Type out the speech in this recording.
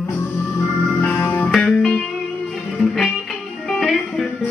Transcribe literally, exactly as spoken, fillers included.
(no speech)